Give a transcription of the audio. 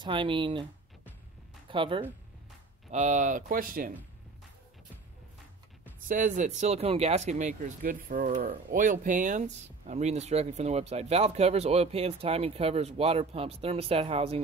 Timing cover. Question. It says that silicone gasket maker is good for oil pans. I'm reading this directly from their website. Valve covers, oil pans, timing covers, water pumps, thermostat housing,